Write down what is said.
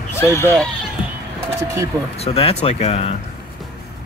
Save that. It's a keeper. So that's like a.